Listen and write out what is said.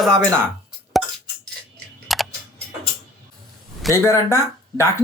যাবে না। এই ব্যারাডটা।